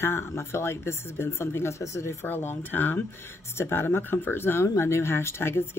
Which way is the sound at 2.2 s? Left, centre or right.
Left.